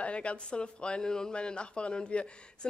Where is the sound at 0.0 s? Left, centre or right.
Left.